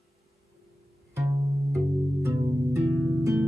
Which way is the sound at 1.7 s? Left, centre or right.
Centre.